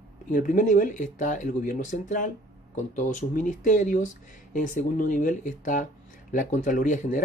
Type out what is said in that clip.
En el primer nivel está el gobierno central con todos sus ministerios. En el segundo nivel está la Contraloría General.